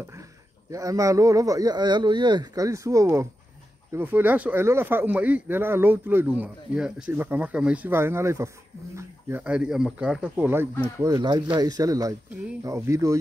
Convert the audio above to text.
Ia, ae malo lava, ia, ae alo ia, kali le sua ua leva foi le aso, ae lea o le a faauma i i, lea o le a load loa i luga. Ia, se i makamaka mai isi vaega la i fafo. Ia, ae le i amata le tatou live, manatua le live la e ese lava le live. A o video.